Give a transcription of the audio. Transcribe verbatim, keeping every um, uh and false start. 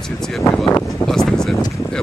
Cjepiva AstraZeneca. Evo.